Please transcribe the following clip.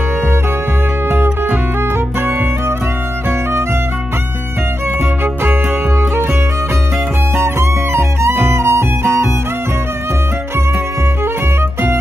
(no speech)